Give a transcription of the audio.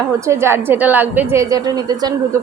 হচ্ছে। যার যেটা লাগবে, যে যেটা নিতে চান দ্রুত।